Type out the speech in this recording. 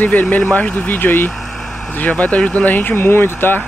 Em vermelho embaixo do vídeo aí. Você já vai estar ajudando a gente muito, tá?